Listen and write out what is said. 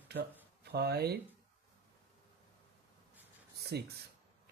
5 6।